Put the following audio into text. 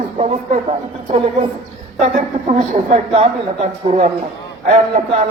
অবস্থায় বাড়িতে চলে গেছে, তাদেরকে তুমি শেফায়ে কামেলা দান করো আল্লাহ। আয় আল্লাহ তাআলা।